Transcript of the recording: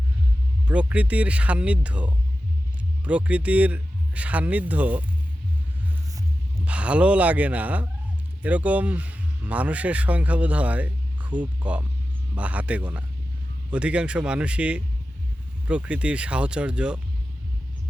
প্রকৃতির সান্নিধ্য ভালো লাগে না এরকম মানুষের সংখ্যা বোধহয় খুব কম বা হাতে গোনা। অধিকাংশ মানুষই প্রকৃতির সাহচর্য।